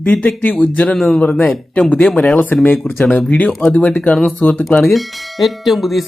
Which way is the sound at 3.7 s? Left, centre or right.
Left.